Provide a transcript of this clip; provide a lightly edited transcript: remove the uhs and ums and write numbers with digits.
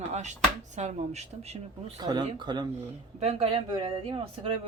Açtım, sarmamıştım. Şimdi bunu sarayım. Kalem böyle. Ben kalem böyle dediğim ama sigara.